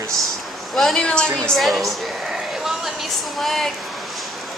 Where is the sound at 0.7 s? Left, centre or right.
Centre.